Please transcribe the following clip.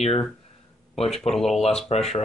Here, which put a little less pressure.